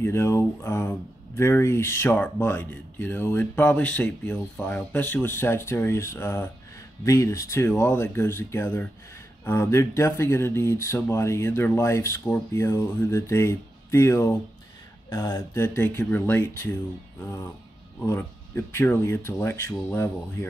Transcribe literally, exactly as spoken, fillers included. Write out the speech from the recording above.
You know, um, very sharp-minded, you know, and probably sapiophile, especially with Sagittarius, uh, Venus too, all that goes together. Um, they're definitely gonna need somebody in their life, Scorpio, who that they feel uh, that they can relate to uh, on a purely intellectual level here.